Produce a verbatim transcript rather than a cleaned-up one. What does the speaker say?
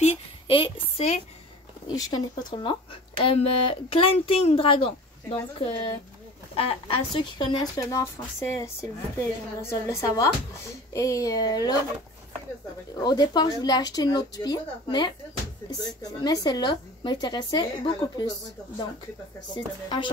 Et c'est, je connais pas trop le nom, euh, Glinting Dragon. Donc, euh, à, à ceux qui connaissent le nom en français, s'il vous plaît, j'aimerais ça le savoir. Et euh, là, au départ, je voulais acheter une autre toupie, mais, mais celle-là m'intéressait beaucoup plus. Donc, c'est un.